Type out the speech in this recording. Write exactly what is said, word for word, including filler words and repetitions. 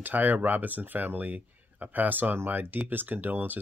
Entire Robinson family, I pass on my deepest condolences.